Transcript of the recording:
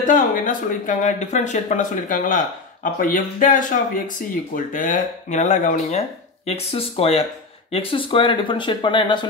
தான் அவங்க என்ன சொல்லியிருக்காங்க? டிஃப்ரென்ஷியேட் பண்ண சொல்லியிருக்காங்களா? அப்போ f dash of x equal to, இங்கே நல்லா கவனிங்க, X square. X ஸ்கொயரை டிஃப்ரென்ஷியேட் பண்ணால் என்ன?